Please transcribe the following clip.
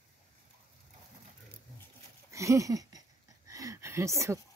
สุก